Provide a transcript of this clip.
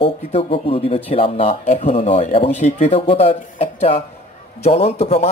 অকৃতজ্ঞ কোনোদিনও ছিলাম না, এখনো নয়। এবং সেই কৃতজ্ঞতার একটা জ্বলন্ত প্রমাণ।